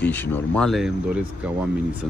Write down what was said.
Și normale. Îmi doresc ca oamenii să